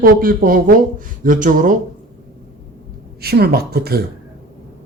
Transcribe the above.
삐뽀 하고 이쪽으로 힘을 막 보태요.